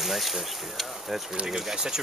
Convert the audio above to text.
Nice fish, dude. That's really good. Guys. Set your